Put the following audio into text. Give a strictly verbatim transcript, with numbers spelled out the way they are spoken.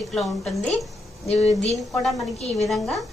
లో ఉంటుంది. దీనికి కూడా మనకి ఈ విధంగా.